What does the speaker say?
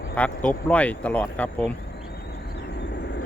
ผักตบลอยตลอดครับผม